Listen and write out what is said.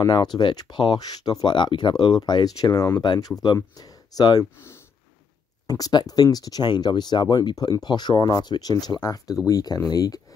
Arnautovic, Posh, stuff like that. We could have other players chilling on the bench with them. So, expect things to change. Obviously, I won't be putting Posh or Arnautovic until after the weekend league.